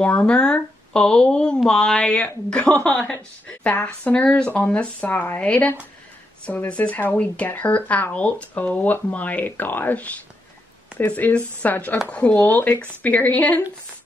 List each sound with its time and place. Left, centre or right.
0.0 s speech: centre
12.4 s speech: left